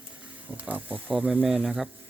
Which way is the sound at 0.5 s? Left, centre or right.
Centre.